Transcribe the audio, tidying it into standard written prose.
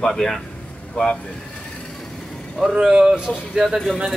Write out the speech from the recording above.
बाबियान, वो आप ले लें। और सबसे ज़्यादा जो मैंने